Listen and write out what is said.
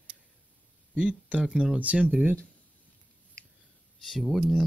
Итак, народ, всем привет! Сегодня